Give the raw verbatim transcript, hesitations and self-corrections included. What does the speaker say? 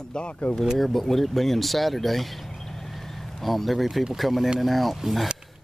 Dock over there, but with it being Saturday, um, there be people coming in and out. And